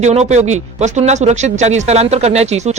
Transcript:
जीवनोपयोगी वस्तूंना सुरक्षित जागी स्थलांतर करण्याची सूचना.